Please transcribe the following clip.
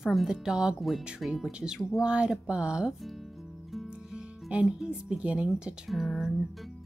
From the dogwood tree, which is right above, and he's beginning to turn.